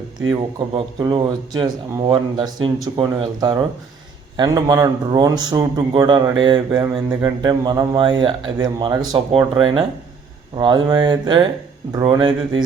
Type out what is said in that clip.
ప్రతి ఒక్క భక్తులు వచ్చి అమ్మవారిని దర్శించుకొని వెళ్తారు. అండ్ మనం డ్రోన్ షూట్ కూడా రెడీ అయిపోయాం. ఎందుకంటే మనం అదే మనకు సపోర్టర్ అయిన రాజమయ్య అయితే డ్రోన్ అయితే.